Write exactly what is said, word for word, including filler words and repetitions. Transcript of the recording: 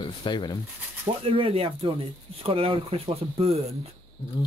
Favouring them. What they really have done is just got a load of crisp water burnt.